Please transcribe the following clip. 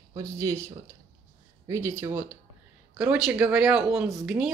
Вот здесь вот. Видите, вот. Короче говоря, он сгнил.